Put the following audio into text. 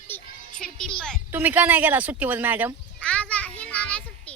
छुट्टी पर. तुम्ही का नाही गेला सुट्टीवर मॅडम? आज ह्यांना नाही सुट्टी.